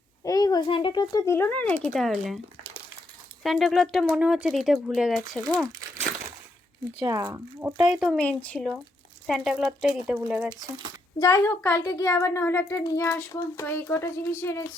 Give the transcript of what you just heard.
এই গো, সান্টা ক্লথটা দিল না নাকি তাহলে? সান্টা ক্লথটা মনে হচ্ছে দিতে ভুলে গেছে গো। যা, ওটাই তো মেন ছিল, সান্টা ক্লথটাই দিতে ভুলে গেছে। যাই হোক, কালকে গিয়ে আবার না হলে একটা নিয়ে আসবো। তো এই কটা জিনিস এনেছি।